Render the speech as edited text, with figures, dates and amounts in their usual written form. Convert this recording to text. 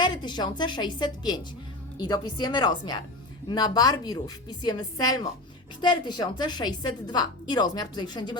4605 i dopisujemy rozmiar. Na Barbie Róż wpisujemy Selmo 4602 i rozmiar tutaj wszędzie.